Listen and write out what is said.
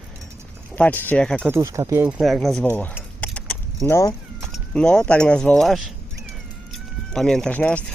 Patrzcie, jaka kotuszka piękna, jak nas woła. No, no, tak nas wołasz. Pamiętasz nas?